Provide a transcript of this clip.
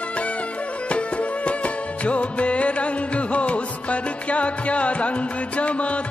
जो बेरंग हो उस पर क्या क्या रंग जमा।